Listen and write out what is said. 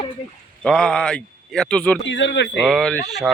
I, এত জোর। আরে।